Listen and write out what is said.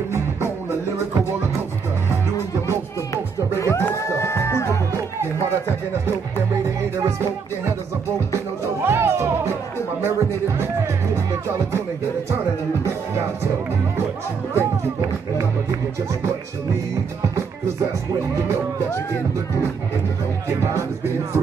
On a lyrical roller coaster, doing your most, the boaster, reggae toaster. Who you provoking? Heart attack and a stroke, and radiator is smoking, headers are broken, no joking, soaking. In my marinated beats, and Charlie Tuna get a turn of the loose. Now tell me what you think you want, and I'ma give you just what you need. 'Cause that's when you know that you're in the groove, and your funky mind is being free.